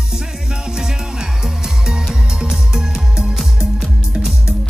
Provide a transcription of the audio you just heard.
Przez dwa oczy zielone.